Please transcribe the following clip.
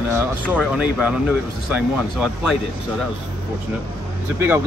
I saw it on eBay and I knew it was the same one, so I'd played it, so that was fortunate. It's a big old